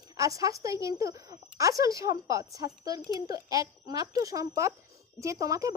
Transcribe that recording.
আর স্বাস্থ্যই কিন্তু আসল সম্পদ, স্বাস্থ্যর কিন্তু একমাত্র সম্পদ যে তোমাকে।